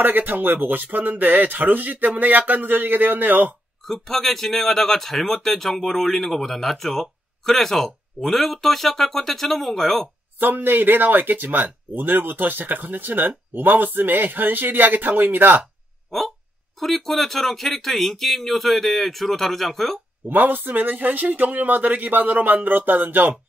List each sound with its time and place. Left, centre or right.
0.0 s a man's voice: right
3.8 s speech: centre
10.4 s a man's voice: right
16.8 s speech: centre
20.2 s speech: right